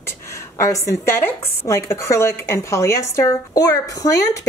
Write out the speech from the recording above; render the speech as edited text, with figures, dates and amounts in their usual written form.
Are synthetics like acrylic and polyester, or plant-based.